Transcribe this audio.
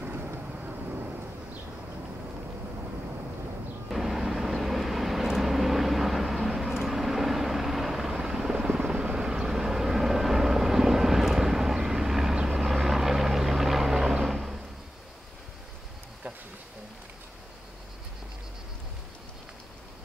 Cazzo di sta.